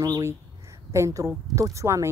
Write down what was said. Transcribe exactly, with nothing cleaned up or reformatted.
Pentru toți oamenii.